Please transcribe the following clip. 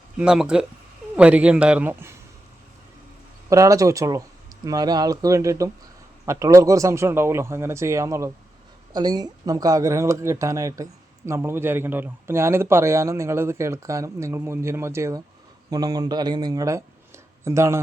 നമുക്ക് വരികയുണ്ടായിരുന്നു. ഒരാളെ ചോദിച്ചുള്ളൂ, എന്നാലും ആൾക്ക് വേണ്ടിയിട്ടും മറ്റുള്ളവർക്കൊരു സംശയം ഉണ്ടാവുമല്ലോ എങ്ങനെ ചെയ്യാമെന്നുള്ളത്, അല്ലെങ്കിൽ നമുക്ക് ആഗ്രഹങ്ങളൊക്കെ കിട്ടാനായിട്ട് നമ്മൾ വിചാരിക്കണ്ടല്ലോ. അപ്പോൾ ഞാനിത് പറയാനും നിങ്ങളിത് കേൾക്കാനും നിങ്ങൾ മുൻജന്മം ചെയ്ത ഗുണം കൊണ്ട് അല്ലെങ്കിൽ നിങ്ങളുടെ എന്താണ്.